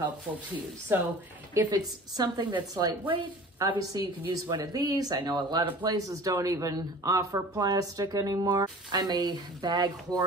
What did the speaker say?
Helpful to you. So if it's something that's lightweight, obviously you can use one of these. I know a lot of places don't even offer plastic anymore. I'm a bag whore.